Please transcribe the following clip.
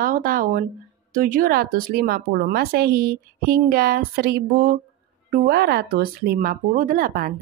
Tahun 750 Masehi hingga 1258.